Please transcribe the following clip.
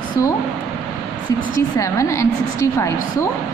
So 67 and 65. So